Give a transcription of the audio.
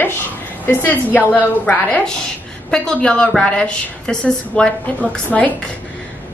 This is yellow radish, pickled yellow radish. This is what it looks like.